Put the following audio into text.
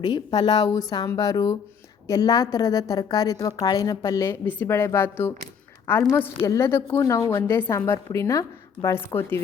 ಪಲಾವು, ಸಾಂಬಾರು, ಎಲ್ಲ ಥರದ ತರಕಾರಿ ಅಥವಾ ಕಾಳಿನ ಪಲ್ಯ, ಬಿಸಿಬೇಳೆಬಾತು, ಆಲ್ಮೋಸ್ಟ್ ಎಲ್ಲದಕ್ಕೂ ನಾವು ಒಂದೇ ಸಾಂಬಾರು ಪುಡಿನ ಬಳಸ್ಕೋತೀವಿ.